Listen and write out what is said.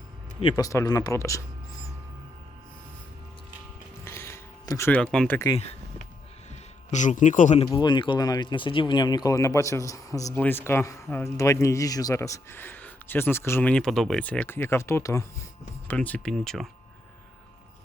І поставлю на продаж. Так що як вам такий жук? Ніколи не було, ніколи навіть не сидів в ньому, ніколи не бачив зблизька. 2 дні їжджу зараз. Чесно скажу, мені подобається. Як авто, то в принципі нічого.